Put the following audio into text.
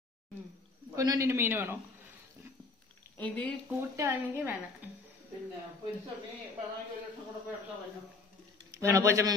കുഞ്ഞുണ്ണിന് മീൻ വേണോ? ഇത് കൂട്ടാണെങ്കിൽ വേണം. പിന്നെ പൊരിച്ച മീൻ വേണമെങ്കിൽ ഒരു ലക്ഷം കൂടെ പോയി എടുത്താൽ മതി. വേണോ? പൊരിച്ച മീൻ.